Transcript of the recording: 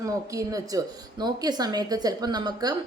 നോക്കിയെന്ന് വെച്ചു. നോക്കിയ സമയത്ത് ചിലപ്പം നമുക്ക്